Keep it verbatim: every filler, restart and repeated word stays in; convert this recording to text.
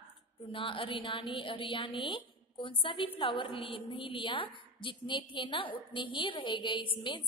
रुना रीना ने रिया ने कौन सा भी फ्लावर ली, नहीं लिया, जितने थे ना उतने ही रह गए इसमें।